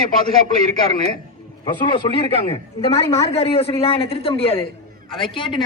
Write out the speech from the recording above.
பாதுகாப்புல இருக்காருன்னு ரசூலுல்லாஹ் சொல்லியிருக்காங்க. இந்த மாதிரி மார்க்க அறிவுரை சொல்லிலாம் என்ன திருத்த முடியாது. அதை கேட்டு.